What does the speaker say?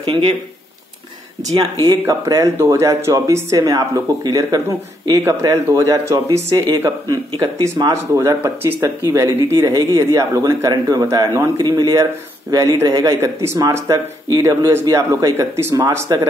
रखेंगे। जी हाँ, 1 अप्रैल 2024 से मैं आप लोग को क्लियर कर दूं, 1 अप्रैल 2024 से 31 मार्च 2025 तक की वैलिडिटी रहेगी यदि आप लोगों ने करंट में बताया। Non creamy layer valid रहेगा 31 मार्च तक, EWS भी आप लोग का 31 मार्च तक।